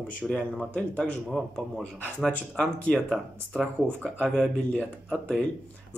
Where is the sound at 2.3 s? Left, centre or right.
Left.